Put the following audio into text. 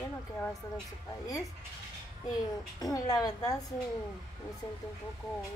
Que va a estar en su país. Y la verdad sí me siento un poco.